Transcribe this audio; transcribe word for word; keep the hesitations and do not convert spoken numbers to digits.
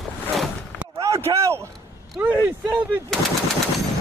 Round count! Three, seven.